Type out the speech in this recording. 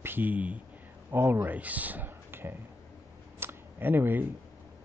P. All race. Okay. Anyway,